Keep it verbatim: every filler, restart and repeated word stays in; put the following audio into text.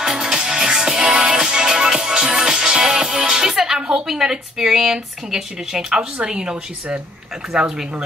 Experience can get you to change. She said, I'm hoping that experience can get you to change. I was just letting you know what she said because I was reading the